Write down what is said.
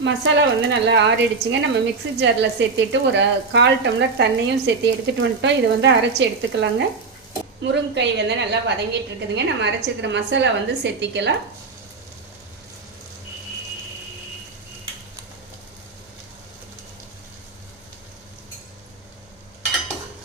மசாலா வந்து நல்லா ஆறிடுச்சுங்க. நம்ம மிக்ஸி ஜாரில் சேர்த்துட்டு ஒரு 1/4 டம்ளர் தண்ணியும் சேர்த்து எடுத்துகிட்டு வந்துட்டோம். இதை வந்து அரைச்சி எடுத்துக்கலாங்க. முருங்கைக்காய் வந்து நல்லா வதங்கிட்டு இருக்குதுங்க. நம்ம அரைச்சிருக்கிற மசாலா வந்து சேர்த்திக்கலாம்.